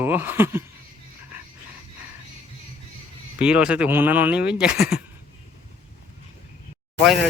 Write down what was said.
પીરો છે તો હું નાનો નહીં હોય ને. ફાઇનલ.